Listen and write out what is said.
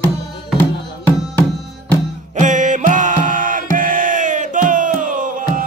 Mangge doa.